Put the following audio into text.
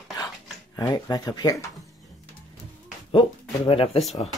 All right, back up here. Oh, what about up this wall?